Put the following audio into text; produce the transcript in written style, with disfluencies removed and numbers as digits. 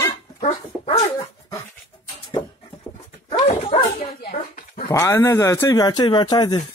把那个这边站的。